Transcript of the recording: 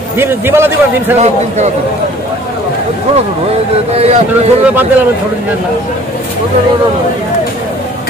ডিমালা দিবা, ডিম ছাড়া দিব। ছোট ছোট। ছোট বাদ দিলাম, ছোট দিলেন না।